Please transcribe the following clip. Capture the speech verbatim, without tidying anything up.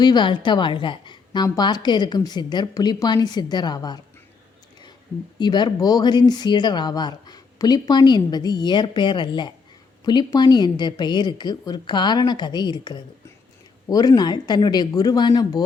புவி வாழ்த்த வாழ்க. நாம் பார்க்க இருக்கும் சித்தர் புலிப்பாணி சித்தர் ஆவார். இவர் போகரின் சீடர் ஆவார். புலிப்பாணி என்பது இயற்பெயர் அல்ல. புலிப்பாணி என்ற பெயருக்கு ஒரு காரண கதை இருக்கிறது. ஒரு நாள் தன்னுடைய குருவான போ.